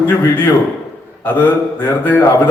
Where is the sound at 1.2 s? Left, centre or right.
Left.